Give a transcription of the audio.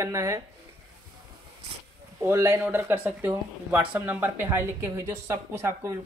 करना है, online order कर सकते हो, व्हाट्सअप नंबर पे हाई लिख के भेजो, सब कुछ आपको।